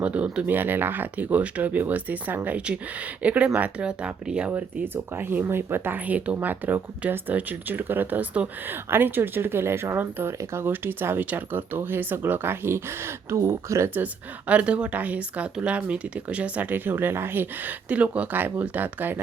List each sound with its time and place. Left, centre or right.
0.0 s speech: centre; by 13.9 s right
13.9 s speech: right